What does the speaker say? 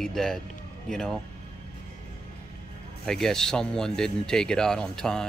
Dead, you know. I guess someone didn't take it out on time.